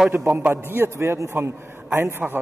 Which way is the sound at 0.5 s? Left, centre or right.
Right.